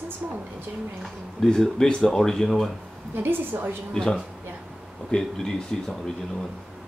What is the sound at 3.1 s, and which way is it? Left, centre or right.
Speech, right.